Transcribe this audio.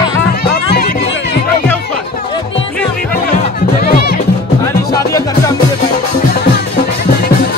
सारी शादियां करता।